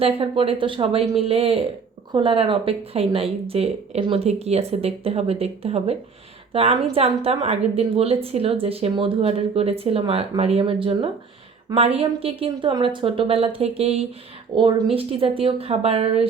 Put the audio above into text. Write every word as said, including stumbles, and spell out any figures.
দেখার পরে তো সবাই মিলে খোলার আর অপেক্ষাই নাই যে এর মধ্যে কি আছে, দেখতে হবে দেখতে হবে। তো আমি জানতাম, আগের দিন বলেছিল যে সে মধু অর্ডার করেছিল মারিয়ামের জন্য। মারিয়ামকে কিন্তু আমরা ছোটোবেলা থেকেই ওর মিষ্টি জাতীয় খাবার।